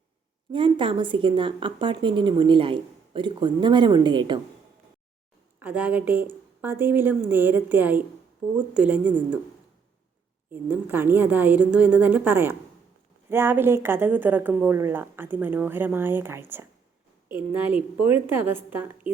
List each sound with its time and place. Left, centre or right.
0.5 s speech: right
5.5 s a woman's voice: centre
10.5 s a woman's voice: centre